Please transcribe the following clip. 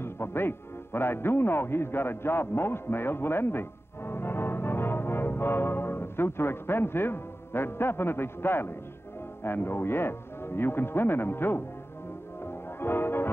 For bait, but I do know he's got a job most males will envy. The suits are expensive, they're definitely stylish, and oh yes, you can swim in them too.